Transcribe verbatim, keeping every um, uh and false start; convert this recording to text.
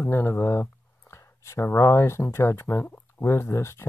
Nineveh shall rise in judgment with this